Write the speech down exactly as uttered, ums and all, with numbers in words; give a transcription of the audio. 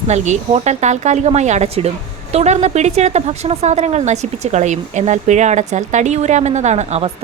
നൽകി ഹോട്ടൽ താൽക്കാലികമായി അടച്ചിടും. തുടർന്ന് പിടിച്ചെടുത്ത ഭക്ഷണ സാധനങ്ങൾ നശിപ്പിച്ചു കളയും. എന്നാൽ പിഴ അടച്ചാൽ തടിയൂരാമെന്നതാണ് അവസ്ഥ.